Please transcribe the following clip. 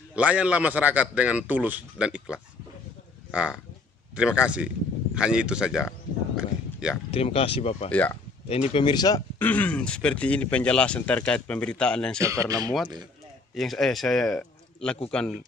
Layanlah masyarakat dengan tulus dan ikhlas. Terima kasih. Hanya itu saja. Ya. Terima kasih Bapak. Ya. Ini pemirsa, seperti ini penjelasan terkait pemberitaan yang saya pernah muat, yang saya lakukan.